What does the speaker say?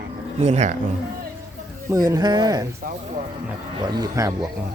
15,000 15,000 นะ125บวก